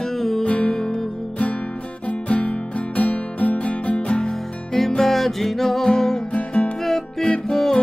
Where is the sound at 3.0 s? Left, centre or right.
Left.